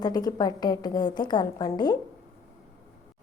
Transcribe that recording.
అంతటికి పట్టేట్టుగా అయితే కలపండి.